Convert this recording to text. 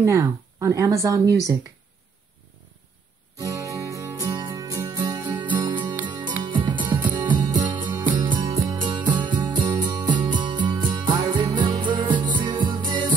Now, on Amazon Music. I remember to this.